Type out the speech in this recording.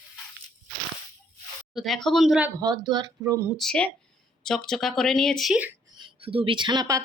তো দেখো বন্ধুরা, ঘর দুয়ার পুরো মুছে চকচকা করে নিয়েছি, শুধু বিছানা পাত।